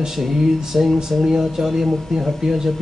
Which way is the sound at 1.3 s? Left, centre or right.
Centre.